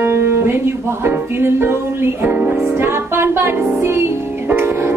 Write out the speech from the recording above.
When you are feeling lonely and I stop on by the sea.